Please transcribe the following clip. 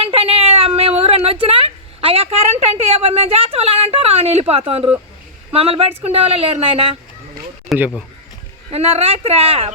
అంటేనే మేము ఊరన్నా వచ్చినా అయ్యా కరెంట్ అంటే ఏమో మేము చేస్తాం అని అంటారు, ఆమె వెళ్ళిపోతున్నారు. మమ్మల్ని పట్టించుకునే వాళ్ళు లేరు నాయన. చెప్పు. నిన్న రాత్రి.